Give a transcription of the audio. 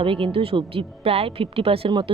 কিন্তু সবজি প্রায় 50% মতো।